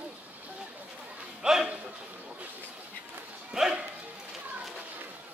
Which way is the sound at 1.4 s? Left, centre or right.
Centre.